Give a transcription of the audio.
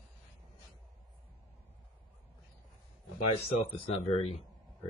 Now, by itself, it's not very, very